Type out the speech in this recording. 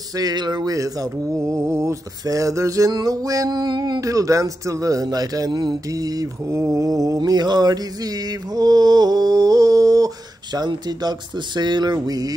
Sailor without woes, the feathers in the wind, he'll dance till the night and eve ho, me hearty's eve ho. Shanty ducks the sailor, we.